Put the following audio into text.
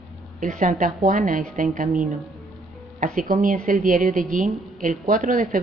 El Santa Juana está en camino. Así comienza el diario de Jim el 4 de febrero.